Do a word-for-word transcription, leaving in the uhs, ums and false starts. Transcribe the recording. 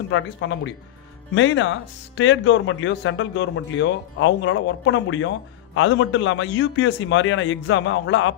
Practice பண்ண முடியும். மெயினாக ஸ்டேட் கவர்மெண்ட்லேயோ சென்ட்ரல் கவர்மெண்ட்லேயோ அவங்களால ஒர்க் பண்ண முடியும். அது மட்டும் இல்லாமல் யூபிஎஸ்சி மாதிரியான எக்ஸாமை அவங்களால.